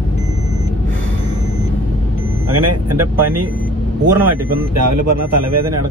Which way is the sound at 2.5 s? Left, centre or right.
Right.